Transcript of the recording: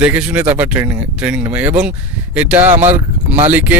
দেখে শুনে তারপর ট্রেনিং নেবো। এবং এটা আমার মালিকের।